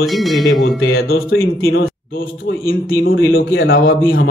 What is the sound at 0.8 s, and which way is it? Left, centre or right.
A man's voice, left.